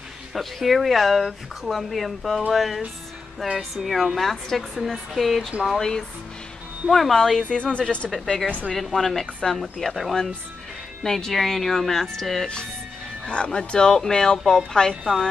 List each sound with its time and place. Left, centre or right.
0.3 s speech: centre
7.5 s speech: left
8.1 s speech: centre
13.2 s speech: centre